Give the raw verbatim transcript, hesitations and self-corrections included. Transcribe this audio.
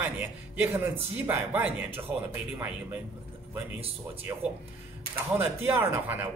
年，也可能几百万年之后呢，被另外一个文文明所截获。然后呢，第二的话呢。